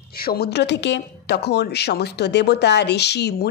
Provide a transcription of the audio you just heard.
সমুদ্র থেকে, তখন সমস্ত দেবতা, ঋষি, মুনি।